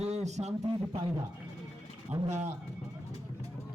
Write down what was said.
শান্তির পায়রা আমরা।